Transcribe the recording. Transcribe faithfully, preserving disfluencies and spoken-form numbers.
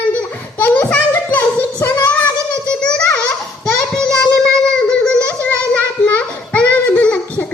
दिला. त्यांनी सांगितले, शिक्षण हे वाघिणीचे दूध आहे, ते पिल्याने माणूस गुलगुल्याशिवाय राहत नाही. पण आम्ही दुर्लक्ष.